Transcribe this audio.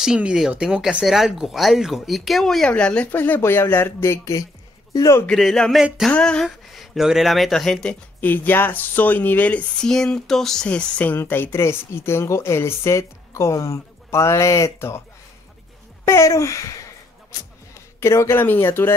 Sin video, tengo que hacer algo, algo. ¿Y qué voy a hablarles? Pues les voy a hablar de que logré la meta. Logré la meta, gente. Y ya soy nivel 163 y tengo el set completo. Pero creo que la miniatura